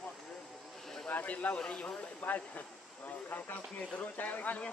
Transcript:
បាយទៀតឡូវនេះយូរបាយបាយ។ ខាងគ្នាទៅរកចែកឲ្យគ្នា។